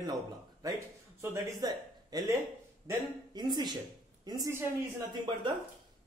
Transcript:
Nerve block, right? So that is the LA. Then incision. Incision is nothing but the